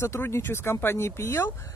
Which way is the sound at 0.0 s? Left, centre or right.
Left.